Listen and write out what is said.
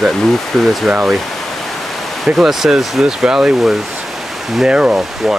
That moved through this valley. Nicholas says this valley was narrow once.